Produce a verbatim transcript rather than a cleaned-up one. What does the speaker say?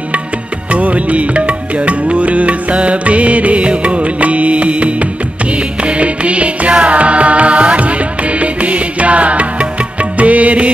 होली जरूर सवेरे होली। हित दीजा हित दीजा। देर।